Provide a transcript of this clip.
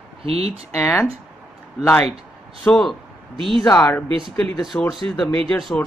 Heat and light. So these are basically the sources, the major sources.